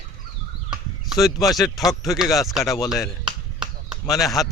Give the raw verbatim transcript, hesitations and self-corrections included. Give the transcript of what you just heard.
চৈত মাসের ঠকঠকে গাছ কাটা বলে এর। মানে হাতে।